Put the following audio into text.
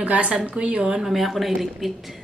Hugasan ko yon. Mamaya ko na iligpit.